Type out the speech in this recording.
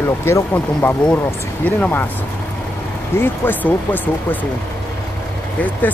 Lo quiero con tumbaburros. Miren nomás. Hijo de su, hijo de su, hijo de su. Este